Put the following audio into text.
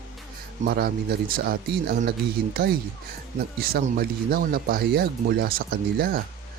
Marami na rin sa atin ang naghihintay ng isang malinaw na pahayag mula sa kanila.